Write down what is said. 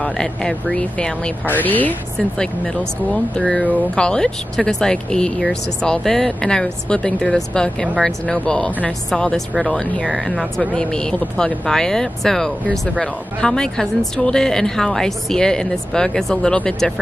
At every family party since like middle school through college. Took us like 8 years to solve it. And I was flipping through this book in Barnes & Noble and I saw this riddle in here, and that's what made me pull the plug and buy it. So here's the riddle. How my cousins told it and how I see it in this book is a little bit different.